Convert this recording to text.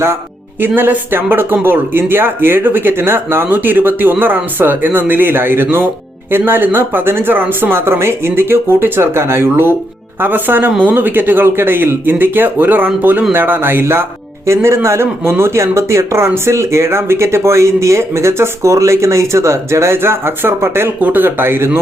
ഇന്നലെ സ്റ്റമ്പെടുക്കുമ്പോൾ ഇന്ത്യ 7 വിക്കറ്റിന് 421 റൺസ് എന്ന നിലയിലായിരുന്നു. എന്നാൽ ഇന്ന് 15 റൺസ് മാത്രമേ ഇന്ത്യക്ക് കൂട്ടിച്ചേർക്കാനായുള്ളൂ. അവസാന 3 വിക്കറ്റുകൾക്കിടയിൽ ഇന്ത്യക്ക് ഒരു റൺ പോലും നേടാനായില്ല. എന്നിരുന്നാലും 358 റൺസിൽ ഏഴാം വിക്കറ്റ് പോയ ഇന്ത്യയെ മികച്ച സ്കോറിലേക്ക് നയിച്ചത് ജഡേജ അക്സർ പട്ടേൽ കൂട്ടുകെട്ടായിരുന്നു.